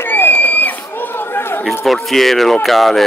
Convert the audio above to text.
Il portiere locale.